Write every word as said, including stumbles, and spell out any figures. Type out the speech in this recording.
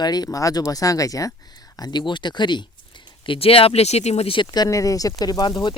काळी आजोबा सांगायचे हां, आणि ती गोष्ट खरी की जे आपल्या शेतीमध्ये शेत करणारे शेतकरी बांधव होते.